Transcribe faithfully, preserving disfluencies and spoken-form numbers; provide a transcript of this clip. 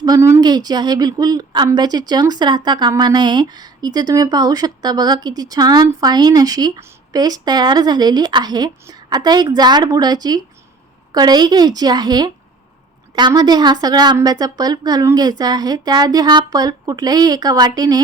बनवून घ्यायची आहे. बिलकुल आंब्याचे चंक्स राहता कामा नये. इथे तुम्ही पाहू शकता, बघा किती छान फाईन अशी पेस्ट तयार झालेली आहे. आता एक जाड बुडाची कढई घ्यायची आहे, त्यामध्ये हा सगळा आंब्याचा पल्प घालून घ्यायचा आहे. त्याआधी हा पल्प कुठल्याही एका वाटीने.